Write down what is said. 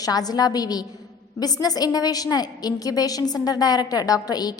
Shajila BV, Business Innovation and Incubation Centre Director Doctor E.